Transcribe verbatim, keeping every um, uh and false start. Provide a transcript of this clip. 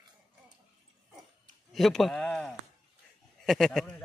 எப்பா.